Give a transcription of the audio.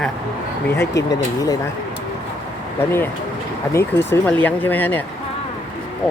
มีให้กินกันอย่างนี้เลยนะ แล้วนี่ อันนี้คือซื้อมาเลี้ยงใช่ไหมฮะเนี่ย ค่ะ